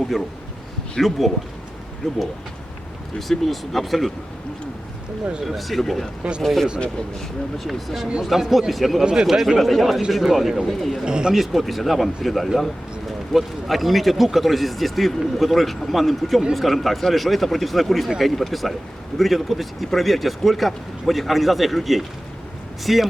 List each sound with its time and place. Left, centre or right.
0.1 s a man's voice: centre
5.5 s a man's voice: centre
9.6 s a man's voice: centre
10.7 s a man's voice: centre
11.0 s speech: right
11.3 s a man's voice: centre